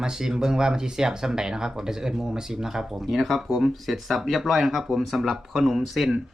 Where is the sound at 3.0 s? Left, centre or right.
Centre.